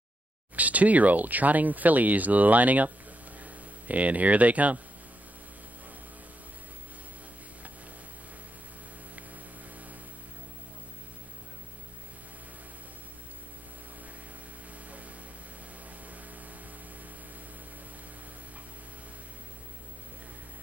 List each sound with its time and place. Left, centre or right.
0.6 s speech: right